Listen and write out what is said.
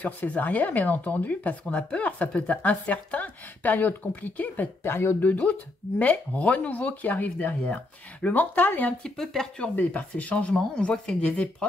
Sur ses arrières, bien entendu, parce qu'on a peur, ça peut être incertain, période compliquée, peut-être période de doute, mais renouveau qui arrive derrière. Le mental est un petit peu perturbé par ces changements, on voit que c'est des épreuves.